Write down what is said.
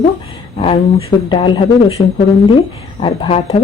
আর মুসুর ডাল হবে রসুন ফোড়ন দিয়ে, আর ভাত হবে।